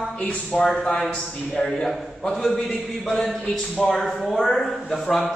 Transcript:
H bar times the area. What will be the equivalent H bar for the front